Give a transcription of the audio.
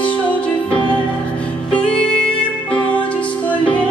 Deixou de ver e pôde escolher.